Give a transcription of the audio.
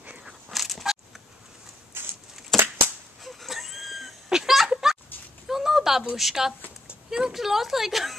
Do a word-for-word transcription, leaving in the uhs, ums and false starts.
You know Babushka. He looks a lot like.